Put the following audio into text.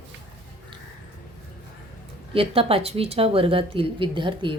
इयत्ता पाचवीच्या वर्गातील विद्यार्थी.